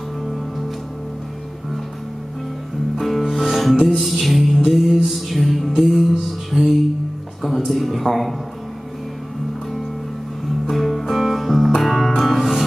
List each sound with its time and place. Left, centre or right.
3.0 s music: centre
6.5 s music: centre
7.4 s music: centre
10.7 s music: centre